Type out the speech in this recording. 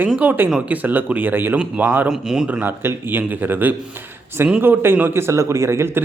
செங்கோட்டை நோக்கி செல்லக்கூடிய ரயிலும் வாரம் 3 நாட்கள் இயங்குகிறது. செங்கோட்டை நோக்கி செல்லக்கூடிய ரயில்.